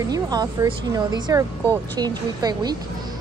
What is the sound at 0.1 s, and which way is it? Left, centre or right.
A woman's voice, centre.